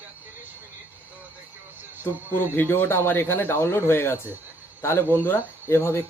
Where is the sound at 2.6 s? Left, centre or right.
Left.